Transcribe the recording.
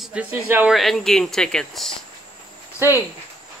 This is our endgame tickets. Save!